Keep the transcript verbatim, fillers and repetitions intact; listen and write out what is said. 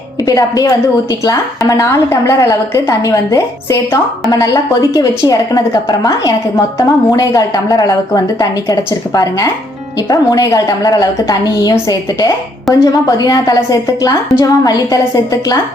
இப்போ இதை அப்படியே வந்து ஊத்திக்கலாம். நம்ம நாலு டம்ளர் அளவுக்கு தண்ணி வந்து சேர்த்தோம். நம்ம நல்லா கொதிக்க வச்சு இறக்குனதுக்கு அப்புறமா எனக்கு மொத்தமா மூணே கால் டம்ளர் அளவுக்கு வந்து தண்ணி கிடைச்சிருக்கு பாருங்க. இப்ப மூணே கால் டம்ளர் அளவுக்கு தண்ணியையும் சேர்த்துட்டு கொஞ்சமா புதினா தழை சேர்த்துக்கலாம், கொஞ்சமா மல்லித்தழை சேர்த்துக்கலாம்.